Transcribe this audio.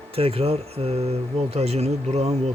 Tekrar voltajını, durağan.